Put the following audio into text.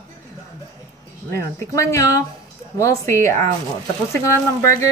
Ayun, tikman nyo. We'll see. Tapusin ko lang ng burger.